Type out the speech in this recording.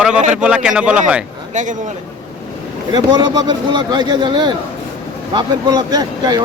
বড় বাপের পোলা কেন বলা হয়? এটা বড় বাপের পোলা কয় কে জানেন? বাপের পোলা তো একটাই।